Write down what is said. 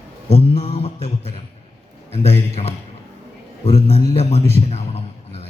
ഒന്നാമത്തെ ഉത്തരം എന്തായിരിക്കണം? ഒരു നല്ല മനുഷ്യനാവണം എന്നതായിരിക്കണം.